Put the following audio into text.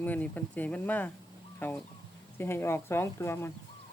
มื้อนี้เพิ่นสิให้มันมาเขาสิให้ออกสองตัวมัน